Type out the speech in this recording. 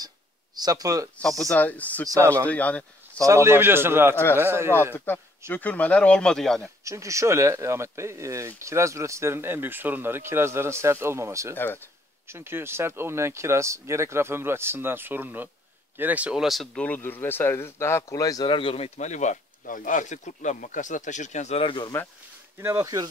Sapı da sıklaştı. Sağlam. Yani sallayabiliyorsun rahatlıkla. Evet, rahatlıkla. Dökülmeler olmadı yani. Çünkü şöyle Ahmet Bey, kiraz üreticilerinin en büyük sorunları kirazların sert olmaması. Evet. Çünkü sert olmayan kiraz gerek raf ömrü açısından sorunlu, gerekse olası doludur vesairedir. Daha kolay zarar görme ihtimali var. Daha yüksek. Artık kurtlanma, kasada taşırken zarar görme. Yine bakıyoruz.